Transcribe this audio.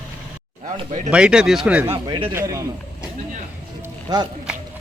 బయటే తీసుకునేది. బయట సార్.